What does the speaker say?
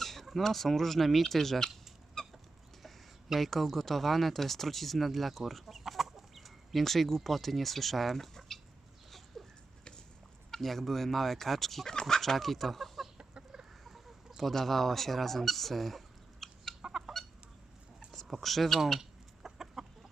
No, są różne mity, że jajko ugotowane to jest trucizna dla kur. Większej głupoty nie słyszałem. Jak były małe kaczki, kurczaki, to podawało się razem z pokrzywą.